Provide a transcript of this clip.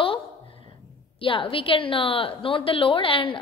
Yeah, we can note the load and